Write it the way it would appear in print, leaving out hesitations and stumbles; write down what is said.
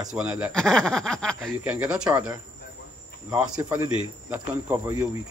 That's one I like. And you can get a charter, last you for the day, that can cover your week.